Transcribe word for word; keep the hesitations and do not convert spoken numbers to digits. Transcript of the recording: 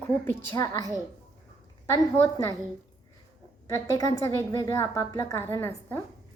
खूप इच्छा आहे, पण होत नाही. प्रत्येकांचं वेगवेगळं आपापलं कारण असतं.